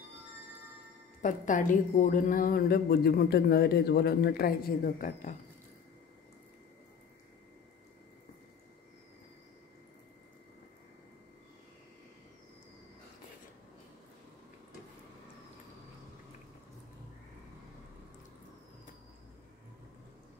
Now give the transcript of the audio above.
ഇപ്പം തടി കൂടുന്നതുകൊണ്ട് ബുദ്ധിമുട്ടുന്നവർ ഇതുപോലെ ഒന്ന് ട്രൈ ചെയ്ത് നോക്കാം കേട്ടോ.